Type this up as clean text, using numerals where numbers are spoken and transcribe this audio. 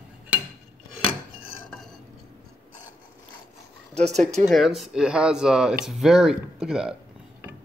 It does take two hands. It has, it's very, look at that.